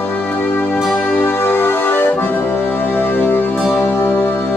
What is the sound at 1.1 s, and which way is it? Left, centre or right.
Accordion, left.